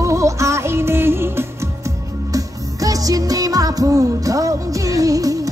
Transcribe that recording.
爱你，可惜你妈不同意。